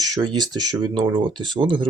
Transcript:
Що їсти, що відновлюватись. От.